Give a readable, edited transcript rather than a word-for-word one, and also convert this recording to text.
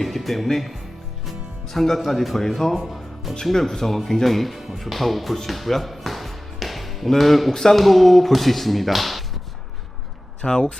있기 때문에 상가까지 더해서 층별 구성은 굉장히 좋다고 볼 수 있고요. 오늘 옥상도 볼 수 있습니다. 자, 옥상.